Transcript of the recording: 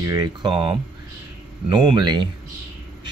Very calm. Normally,